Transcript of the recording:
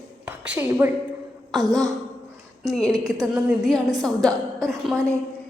പക്ഷെ ഇവൾ, അല്ലാ, നീ എനിക്ക് തന്ന നിധിയാണ് സൗദ. റഹ്മാനെ.